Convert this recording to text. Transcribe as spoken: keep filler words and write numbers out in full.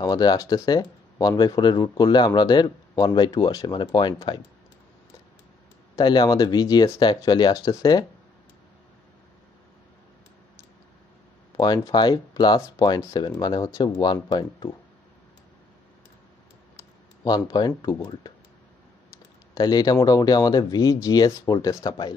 আমাদের আসতেছে one by ফোরের রুট করলে আমাদের one by two আসে, মানে পয়েন্ট ফাইভ। তাইলে আমাদের ভিজিএসটা অ্যাকচুয়ালি আসতেছে point five plus point seven, মানে হচ্ছে one point two, one point two volt. তাইলে এটা মোটামুটি আমাদের ভিজিএস ভোল্টেজটা পাইলাম।